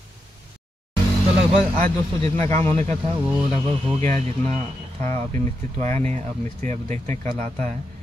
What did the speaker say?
तो लगभग आज दोस्तों जितना काम होने का था वो लगभग हो गया है, जितना था। अभी मिस्त्री तो आया नहीं, अब मिस्त्री अब देखते हैं कल आता है।